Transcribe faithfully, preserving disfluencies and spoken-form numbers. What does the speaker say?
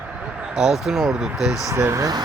Altınordu tesislerine.